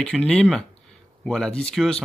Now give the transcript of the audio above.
Avec une lime ou à la disqueuse.